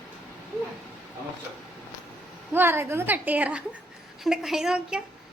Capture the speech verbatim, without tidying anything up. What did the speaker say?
വേറെ ഇതൊന്ന് കട്ട് ചെയ്യാറാ. എന്റെ കൈ നോക്കിയാ.